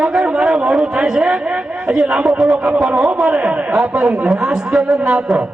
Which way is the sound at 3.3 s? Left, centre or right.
Centre.